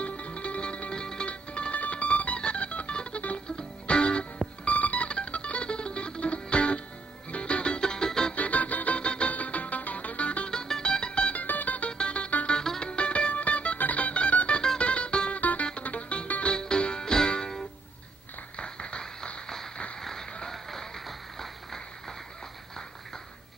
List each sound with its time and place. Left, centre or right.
0.0 s music: left
4.6 s music: left
7.8 s music: centre
8.4 s music: left
10.5 s music: centre
11.3 s music: left
12.0 s music: left
18.6 s clapping: left
19.4 s a sound: centre
20.3 s music: centre